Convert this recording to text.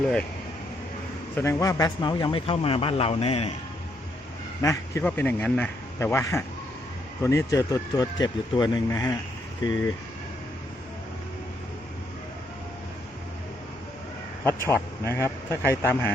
เลย แสดงว่าแบสเมาส์ยังไม่เข้ามาบ้านเราแน่ นะ คิดว่าเป็นอย่างนั้นนะ แต่ว่า ตัวนี้เจอตัวเจ็บอยู่ตัวหนึ่งนะฮะ คือ Hot Shot นะครับ ถ้าใครตามหา